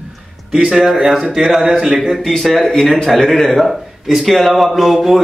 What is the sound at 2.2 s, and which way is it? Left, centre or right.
A man's voice, centre.